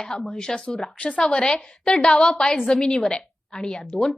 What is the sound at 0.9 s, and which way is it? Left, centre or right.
Speech, left.